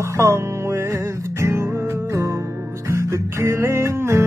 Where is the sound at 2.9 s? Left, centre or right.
Right.